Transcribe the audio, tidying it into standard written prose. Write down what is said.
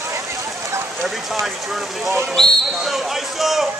Every time you turn over the ball, ISO, ISO.